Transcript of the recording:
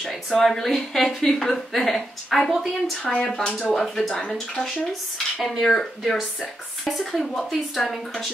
So I'm really happy with that. I bought the entire bundle of the Diamond Crushers, and there are six. Basically what these Diamond Crushers